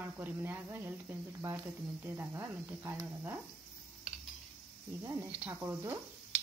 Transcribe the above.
ಮಾಡ್ಕೋರಿ ಮನ್ಯಾಗ, health benefit ಭಾಳ ಇರ್ತೈತಿ ಮೆಂತ್ಯದಾಗ, ಮೆಂತ್ಯ ಕಾಳಿನೊಳಗೆ. ಈಗ ನೆಕ್ಸ್ಟ್ ಹಾಕೊಳ್ಳೋದು.